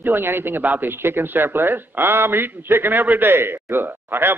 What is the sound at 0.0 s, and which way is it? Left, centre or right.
Speech, right.